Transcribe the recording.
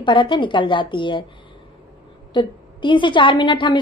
परत है निकल जाती है। तो 3 से 4 मिनट हम